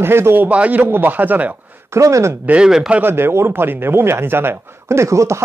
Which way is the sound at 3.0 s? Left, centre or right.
Right.